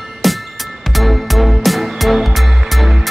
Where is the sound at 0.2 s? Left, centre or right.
Centre.